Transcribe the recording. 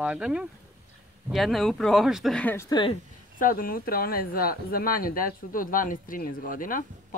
Raspolaganju. Jedna je upravo ovo što je sad unutra, ona je za manju decu do 12-13 godina.